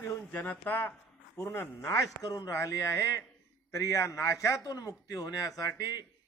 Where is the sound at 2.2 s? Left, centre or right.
Left.